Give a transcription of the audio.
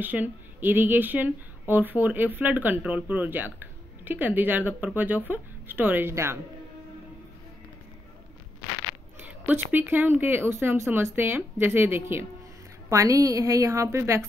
Irrigation और for a flood control project. ठीक है, these are the purpose of storage dam. कुछ pick हैं उनके, उससे हम समझते हैं। जैसे ये देखिए पानी है यहाँ पे, बैक।